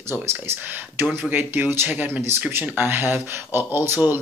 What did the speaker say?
As always guys, don't forget to check out my description. I have also